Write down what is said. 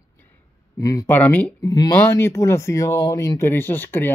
Para mí, manipulación, intereses creados.